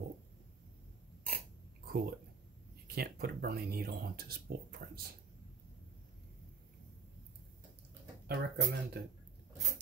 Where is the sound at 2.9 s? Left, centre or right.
Right.